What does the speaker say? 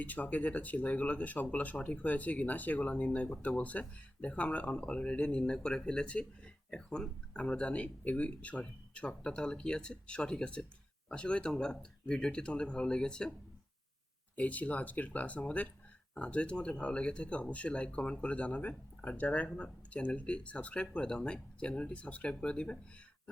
ছকে যেটা ছিল এগুলোকে সবগুলো সঠিক হয়েছে কিনা সেগুলো নির্ণয় করতে বলছে। দেখো আমরা অলরেডি নির্ণয় করে ফেলেছি। এখন আমরা জানি এগুলি সঠিক, ছকটা তাহলে কি আছে, সঠিক আছে। আশা করি তোমরা ভিডিওটি তোমাদের ভালো লেগেছে। এই ছিল আজকের ক্লাস আমাদের। যদি তোমাদের ভালো লেগে থাকে অবশ্যই লাইক কমেন্ট করে জানাবে। আর যারা এখনো চ্যানেলটি সাবস্ক্রাইব করে দাও নাই, চ্যানেলটি সাবস্ক্রাইব করে দিবে।